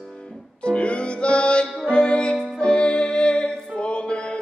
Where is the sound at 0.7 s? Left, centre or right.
Left.